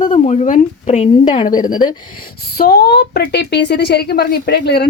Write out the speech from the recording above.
മുഴുവൻ പ്രിന്റാണ് വരുന്നത്. So pretty piece. ഇത് ശരിക്കും പറഞ്ഞാൽ ഇപ്പോഴേ ക്ലിയറൻസ്.